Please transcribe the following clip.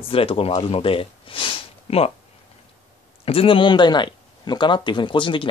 づらいところもあるので、まあ、全然問題ないのかなっていうふうに個人的に。